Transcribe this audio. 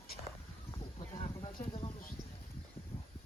પોપટ આંકડા છે જવાનું છે.